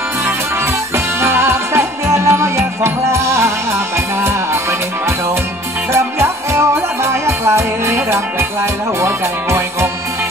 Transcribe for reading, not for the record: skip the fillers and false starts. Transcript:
งามแสงเดือนแล้วมายังสองลา ใบหน้าไปนิ่มอนงรำยักเอวและมายักไหลรำไกลแล้วหัวใจงวยงง